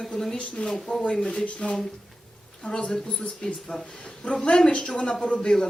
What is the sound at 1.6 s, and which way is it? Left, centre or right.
A woman's voice, left.